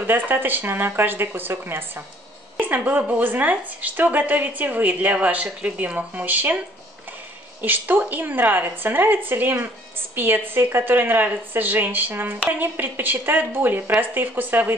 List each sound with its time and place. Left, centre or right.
0.0 s a woman's voice: right
7.6 s a woman's voice: right